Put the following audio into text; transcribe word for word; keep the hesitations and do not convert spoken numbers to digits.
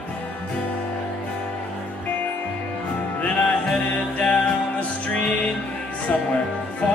Then I headed down the street somewhere.